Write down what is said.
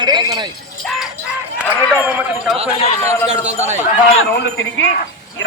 12వ బహుమతిని కైవసం చేసుకోవాలన్నా 16 రౌండ్లు తిరిగి.